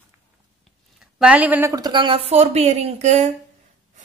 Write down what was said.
Value என்ன கொடுத்துருக்காங்க? Four பியரிங்க்கு.